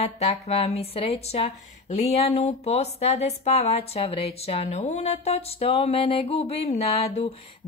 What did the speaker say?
Takva mi sreća, Lijanu postade spavaća vreća, no unatoč tome ne gubim nadu.